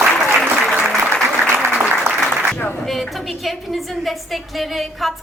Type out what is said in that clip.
Tabii ki hepinizin destekleri, katkıları.